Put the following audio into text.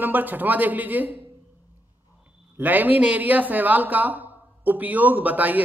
Number छठवां देख लीजिए, लैमिनेरिया शैवाल का उपयोग बताइए।